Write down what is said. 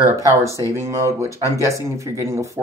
A power saving mode, which I'm guessing if you're getting a